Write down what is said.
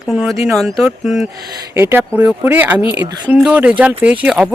15 দিন অন্তর এটা প্রয়োগ করে আমি সুন্দর রেজাল্ট পেয়েছি।